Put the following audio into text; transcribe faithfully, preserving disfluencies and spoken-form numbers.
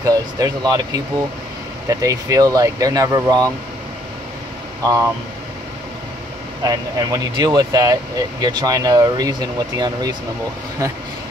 Because there's a lot of people that they feel like they're never wrong. Um, and, and when you deal with that, it, you're trying to reason with the unreasonable.